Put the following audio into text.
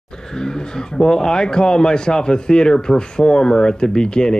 To use in terms Well, I call myself a theater performer at the beginning.